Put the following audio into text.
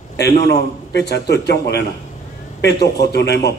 Es hnub no peb txhais tuaj coob npaum li no, peb tuaj qhov tus neeg muaj.